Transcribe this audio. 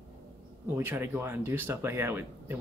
When we try to go out and do stuff like that,